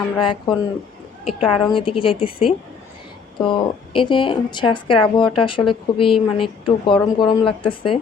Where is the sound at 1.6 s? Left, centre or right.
Left.